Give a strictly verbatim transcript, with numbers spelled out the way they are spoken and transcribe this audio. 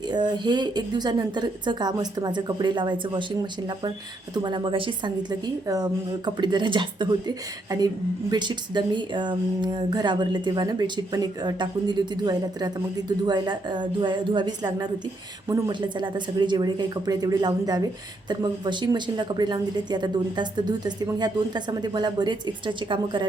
हे एक दिवसानंतरचं काम असतं माझं कपडे लावायचं वॉशिंग मशीनला. पण तुम्हाला मगाशीच सांगितलं की कपडे जरा जास्त होते आणि बेडशीटसुद्धा मी घर आवरलं तेव्हा ना बेडशीट पण एक टाकून दिली होती धुवायला. तर आता मग ती धुवायला धुवाय धुवावीच लागणार होती, म्हणून म्हटलं चला आता सगळे जेवढे काही कपडे तेवढे लावून द्यावे. तर मग वॉशिंग मशीनला कपडे लावून दिले, ती आता दोन तास तर धुत असते. मग ह्या दोन तासामध्ये मला बरेच एक्स्ट्राचे कामं करायला.